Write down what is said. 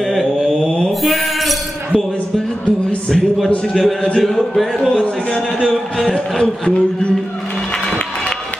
Oh, bad boys, bad boys, what you gonna do? What you gonna do? For you.